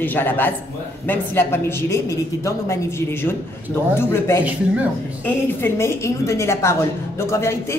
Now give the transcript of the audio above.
Déjà à la base, même s'il n'a pas mis le gilet, mais il était dans nos manifs gilets jaunes, donc double peine. Il filmait en plus. Et il filmait et il nous donnait la parole. Donc en vérité,